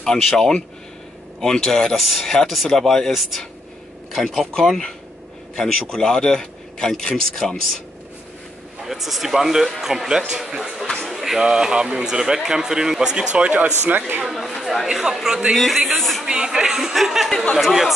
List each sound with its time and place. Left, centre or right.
0.0 s a man's voice: centre
8.8 s speech: centre
11.1 s pigeon: centre
11.3 s speech: centre
13.5 s speech: right
14.3 s speech: centre
15.5 s speech: centre
16.0 s a sound: centre
16.3 s speech: centre
17.3 s a man's voice: centre
17.6 s speech: centre